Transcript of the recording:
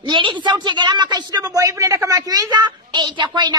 Niliki sauti ya gharama kaishido bobo hivi nenda kama akiweza itakuwa ina.